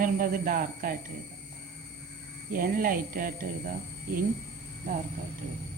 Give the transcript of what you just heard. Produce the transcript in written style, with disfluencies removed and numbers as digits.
വരുമ്പോൾ അത് ഡാർക്കായിട്ട് എഴുതാം, എൻ ലൈറ്റായിട്ട് എഴുതാം, ഇൻ ഡാർക്കായിട്ട് എഴുതാം.